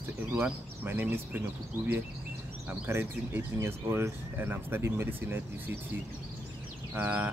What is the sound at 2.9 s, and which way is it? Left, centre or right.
Speech, right.